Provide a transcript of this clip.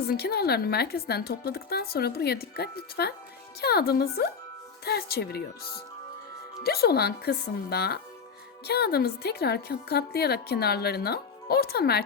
Kenarlarını merkezden topladıktan sonra buraya dikkat lütfen, kağıdımızı ters çeviriyoruz. Düz olan kısımda kağıdımızı tekrar katlayarak kenarlarına orta